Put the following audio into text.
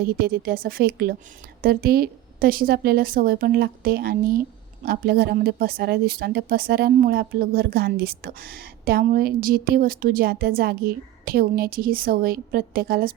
इथे तिथे असं फेकलं तर ती तशीच आपल्याला सवय पण लागते आणि आपल्या घरामध्ये पसारा दिसतो आणि त्या पसाऱ्यांमुळे आपलं घर घाण दिसतं. त्यामुळे जी ती वस्तू ज्या त्या जागी ठेवण्याची ही सवय प्रत्येकालाच.